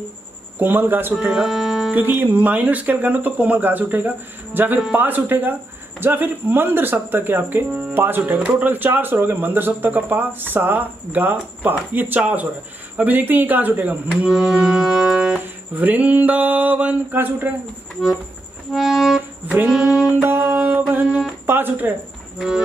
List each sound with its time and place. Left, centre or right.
0.6 s speech: right
1.2 s speech: centre
1.9 s speech: right
12.2 s speech: centre
14.3 s music: centre
15.7 s speech: right
18.7 s accordion: centre
19.7 s music: centre
20.2 s music: right
20.9 s speech: right